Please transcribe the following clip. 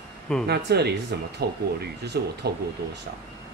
那这里是什么？透过率，就是我透过多少。